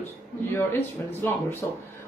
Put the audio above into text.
Your instrument is longer, so.